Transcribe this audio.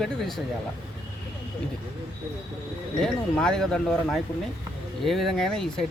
పెట్టి రిజిస్టర్ చేయాలి. ఇది నేను మాదిగ దండోర నాయకుడిని. ఏ విధంగా అయినా ఈ సైట్.